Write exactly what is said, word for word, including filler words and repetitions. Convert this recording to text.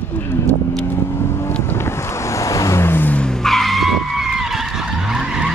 (no speech)